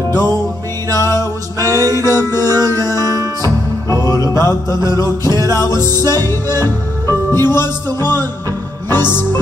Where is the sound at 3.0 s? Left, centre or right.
Right.